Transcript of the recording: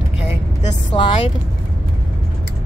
Okay, this slide.